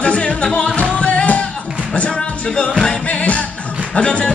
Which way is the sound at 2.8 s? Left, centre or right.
Left.